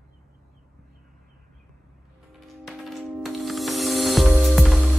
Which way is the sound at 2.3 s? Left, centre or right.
Centre.